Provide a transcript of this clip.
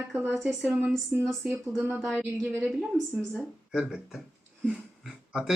Alakalı ateş seremonisinin nasıl yapıldığına dair bilgi verebilir misin bize? Elbette. Ateş.